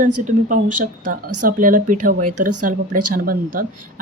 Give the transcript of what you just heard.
तुम्ही पाहू शकता, असं आपल्याला पीठ हवं आहे तरच सालपापड्या छान बनतात.